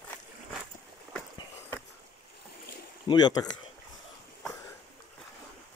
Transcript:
Ну, я так.